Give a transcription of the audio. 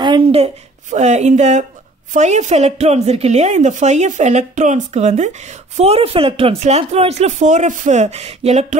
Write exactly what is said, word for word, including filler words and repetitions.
And இந்த five F electrons இருக்கு இல்லையா, இந்த ஃபைவ் எஃப் எலக்ட்ரான்ஸ்க்கு வந்து four F electrons, லாந்தனாய்ட்ஸில் four F electron.